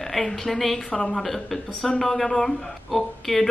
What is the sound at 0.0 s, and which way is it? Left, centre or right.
A woman's voice, centre.